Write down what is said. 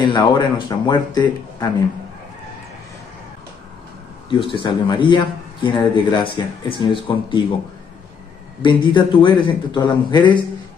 En la hora de nuestra muerte. Amén. Dios te salve María, llena eres de gracia, el Señor es contigo. Bendita tú eres entre todas las mujeres,